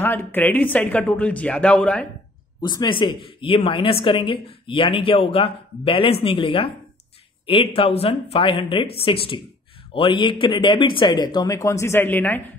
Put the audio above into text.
Credit side का total ज्यादा हो रहा है उसमें से ये माइनस करेंगे, यानी क्या होगा, बैलेंस निकलेगा 8,560। और ये डेबिट साइड है तो हमें कौन सी साइड लेना है,